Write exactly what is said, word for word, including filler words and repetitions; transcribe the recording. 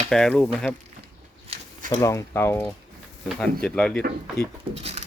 แปรรูปนะครับ ทดลองเตา หนึ่งพันเจ็ดร้อย ลิตรที่